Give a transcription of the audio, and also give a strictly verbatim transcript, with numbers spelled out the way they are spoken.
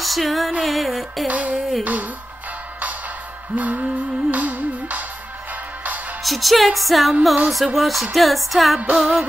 Eh. Mm. She checks out Mozart while she does Tae Bo.